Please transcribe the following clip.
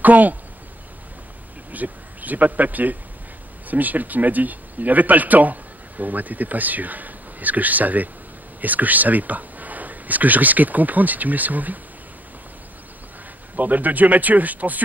Con! J'ai pas de papier. C'est Michel qui m'a dit. Il n'avait pas le temps. Bon, moi, t'étais pas sûr. Est-ce que je savais? Est-ce que je savais pas? Est-ce que je risquais de comprendre si tu me laissais en vie? Bordel de Dieu, Mathieu, je t'en supplie.